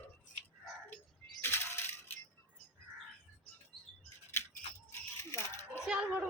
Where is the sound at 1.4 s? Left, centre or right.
Left.